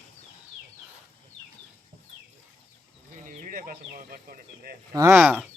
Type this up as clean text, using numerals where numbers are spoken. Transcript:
Video కోసం పట్టుకున్నట్టుంది. ఆ.